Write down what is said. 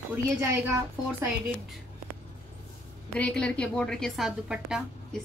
और ये जाएगा 4 sided grey colour के बॉर्डर के साथ दुपट्टा। इस।